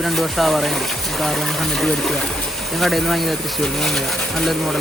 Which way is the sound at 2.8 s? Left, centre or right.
Centre.